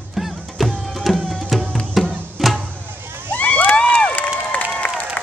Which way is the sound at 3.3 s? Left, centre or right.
Left.